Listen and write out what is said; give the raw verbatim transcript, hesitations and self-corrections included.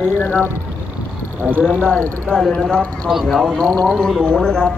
นี้นะครับ เชิญได้ได้เลยนะครับเข้าแถวน้องๆหนูๆนะครับ